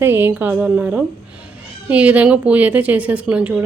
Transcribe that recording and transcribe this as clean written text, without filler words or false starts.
ఏం కాదు అన్నారు. ఈ విధంగా పూజ అయితే చేసేసుకున్నాను చూడండి.